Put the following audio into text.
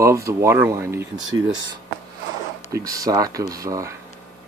Above the waterline, you can see this big sack of